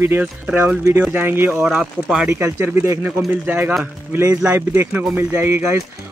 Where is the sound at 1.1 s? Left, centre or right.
Right.